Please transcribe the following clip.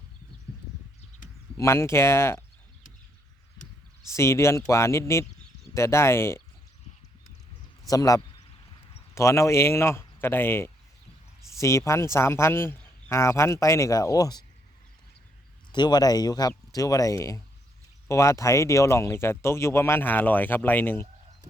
มันแค่ 4 เดือนกว่านิดๆ แต่ได้สำหรับถอนเอาเองเนาะ ก็ได้ 4,000 3,000 5,000 ไปนี่ก็ โอ้ ถือว่าได้อยู่ครับ ถือว่าได้ เพราะว่าไถเดียวร่องนี่ก็ตกอยู่ประมาณ 500 ครับ ไร่หนึ่ง